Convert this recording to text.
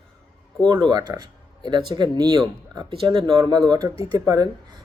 Cold water, এটা হচ্ছে নিয়ম। আপনি চাইলে নর্মাল ওয়াটার দিতে পারেন।